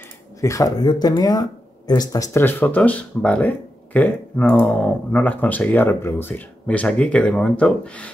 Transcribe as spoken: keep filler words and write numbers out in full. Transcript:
Fijaros, yo tenía estas tres fotos, ¿vale? Que no, no las conseguía reproducir. Veis aquí que de momento